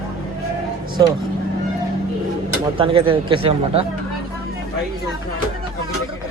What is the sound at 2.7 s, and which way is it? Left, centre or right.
Speech, centre.